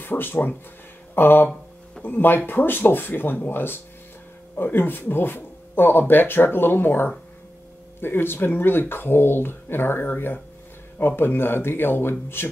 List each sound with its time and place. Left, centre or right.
0.0 s speech: left